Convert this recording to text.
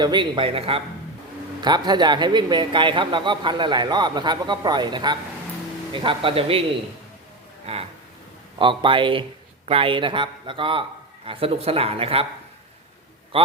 จะวิ่งไปนะครับ ครับ ถ้าอยากให้วิ่งไปไกลครับ เราก็พันหลาย ๆ รอบนะครับ แล้วก็ปล่อยนะครับ นี่ครับก็จะวิ่ง ออกไปไกลนะครับ แล้วก็สนุกสนานนะครับ